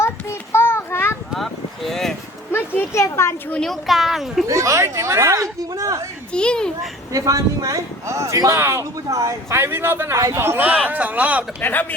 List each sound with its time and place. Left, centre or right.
0.0 s child singing: left
1.3 s a sound: centre
2.5 s speech: left
3.6 s speech: centre
4.4 s speech: right
6.3 s speech: centre
7.1 s speech: right
9.6 s speech: right
10.2 s speech: right
10.8 s speech: right
11.6 s speech: left